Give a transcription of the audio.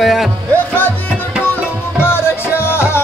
یار.